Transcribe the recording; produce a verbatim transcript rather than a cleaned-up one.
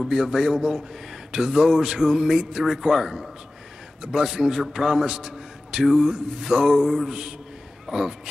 Will be available to those who meet the requirements. The blessings are promised to those of.